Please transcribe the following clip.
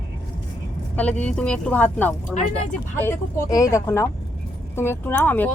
তাহলে দিদি তুমি একটু ভাত নাও ওর মধ্যে। এই দেখো নাও, তুমি একটু নাও, আমি।